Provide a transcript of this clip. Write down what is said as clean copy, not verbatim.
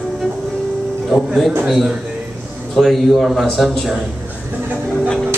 Don't make me play You Are My Sunshine.